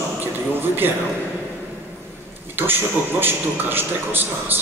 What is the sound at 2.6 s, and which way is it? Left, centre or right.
A man's voice, right.